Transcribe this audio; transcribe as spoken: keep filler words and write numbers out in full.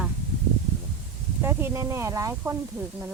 แต่ที่แน่ๆหลายคนถือนั่น